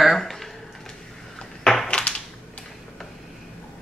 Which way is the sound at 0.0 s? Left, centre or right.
Centre.